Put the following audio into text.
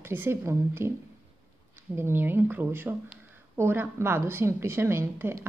Altri 6 punti del mio incrocio. Ora vado semplicemente a